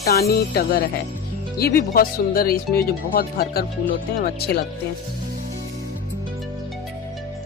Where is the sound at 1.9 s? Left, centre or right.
Left.